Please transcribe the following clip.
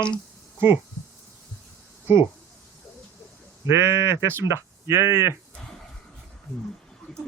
9 9. 네, 됐습니다. 예, 예.